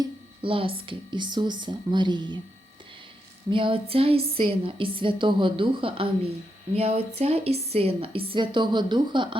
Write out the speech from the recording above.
Ласки Ісуса Марії. Ім'я Отця і Сина, і Святого Духа. Амінь. Ім'я Отця і Сина, і Святого Духа.